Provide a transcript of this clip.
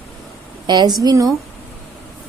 As we know,